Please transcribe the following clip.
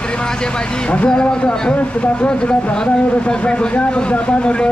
Terima kasih Pak Haji. Nanti kalau waktu habis, kita close, kita berangkat ke selanjutnya persiapan untuk.